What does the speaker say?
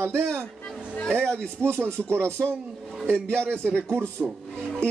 Aldea, ella dispuso en su corazón enviar ese recurso.